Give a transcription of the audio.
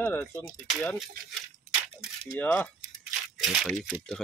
Chuan ti hian an tia. He kut te kha.